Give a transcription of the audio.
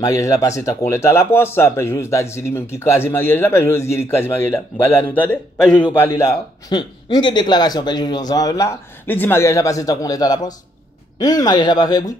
Maryaj la pase tankou lèt a la pòs, sa Pè Jojo ta di se li menm ki kraze maryaj la, Pè Jojo di li kraze maryaj la. M pral ba nou tande. Pè Jojo pale la. M gen deklarasyon Pè Jojo ansanm avè m la. Li di maryaj la pase tankou lèt a la pòs. Maryaj la pa fè bri.